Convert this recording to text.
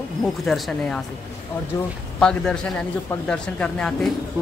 मुख दर्शन है यहाँ से। और जो पग दर्शन यानी जो पग दर्शन करने आते हैं।